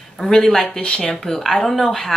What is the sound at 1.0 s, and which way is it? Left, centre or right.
Speech, centre.